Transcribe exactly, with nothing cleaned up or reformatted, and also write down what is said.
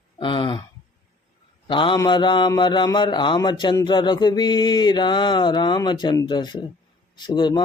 Rama Rama Rama Ramachandra రఘువీరా Ramachandra సుకుమార.